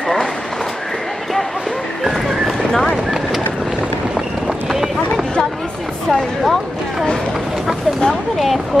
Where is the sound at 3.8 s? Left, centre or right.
Centre.